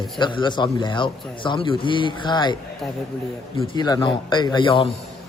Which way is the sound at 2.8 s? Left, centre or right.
Centre.